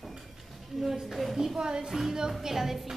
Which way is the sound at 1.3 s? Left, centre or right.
Centre.